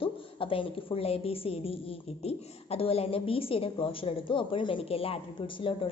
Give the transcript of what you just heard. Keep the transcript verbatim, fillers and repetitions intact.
അപ്പോൾ എനിക്ക് full A B C D E കിട്ടി. അതുപോലെ തന്നെ ബി സിയുടെ ക്ലോഷർ എടുത്തു. അപ്പോഴും എനിക്ക് എല്ലാ ആട്രിബ്യൂട്ട്സിലോട്ടുള്ള.